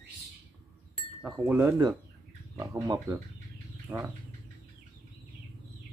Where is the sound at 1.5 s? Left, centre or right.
Centre.